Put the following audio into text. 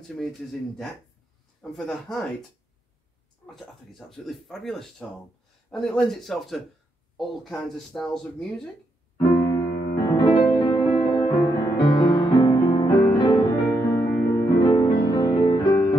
Centimeters in depth, and for the height, I think it's absolutely fabulous tone, and it lends itself to all kinds of styles of music.